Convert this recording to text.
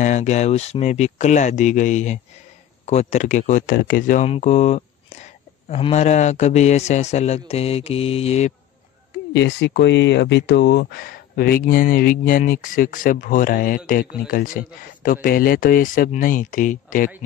गया है, उसमें भी कला दी गई है कोतर के जो हमको हमारा कभी ऐसा ऐसा लगता है कि ये ऐसी कोई अभी तो वो वैज्ञानिक से सब हो रहा है टेक्निकल से, तो पहले तो ये सब नहीं थी।